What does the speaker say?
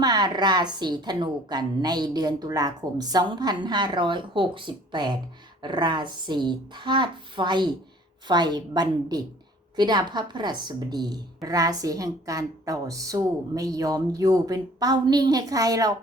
มาราศีธนูกันในเดือนตุลาคม 2568 ราศีธาตุไฟ ไฟบัณฑิต คือดาวพระพฤหัสบดี ราศีแห่งการต่อสู้ไม่ยอมอยู่เป็นเป้านิ่งให้ใครหรอก